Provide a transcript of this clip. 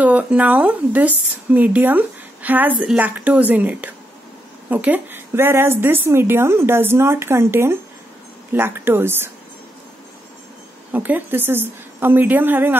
So now this medium has lactose in it, okay, whereas this medium does not contain lactose. Okay, this is a medium having